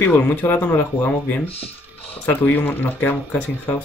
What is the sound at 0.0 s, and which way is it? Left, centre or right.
Speech, left.